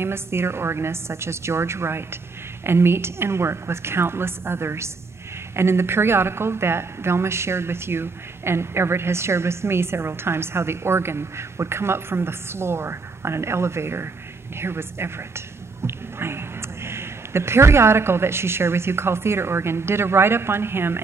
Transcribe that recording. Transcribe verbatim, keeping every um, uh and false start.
Famous theater organists such as George Wright and meet and work with countless others. And in the periodical that Velma shared with you, and Everett has shared with me several times, how the organ would come up from the floor on an elevator, and here was Everett playing. The periodical that she shared with you called Theater Organ did a write-up on him.